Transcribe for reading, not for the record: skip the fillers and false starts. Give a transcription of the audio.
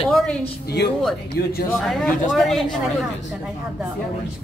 Orange fruit. You just I have orange Can I have the orange?